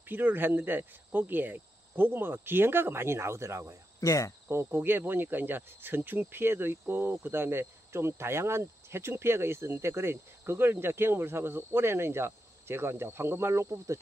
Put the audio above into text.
비료를 했는데 거기에 고구마가 기행가가 많이 나오더라고요. 예. 거기에 보니까 이제 선충 피해도 있고 그다음에 좀 다양한 해충 피해가 있었는데 그래 그걸 이제 경험을 삼아서 올해는 이제 제가 이제 황금알 농법부터.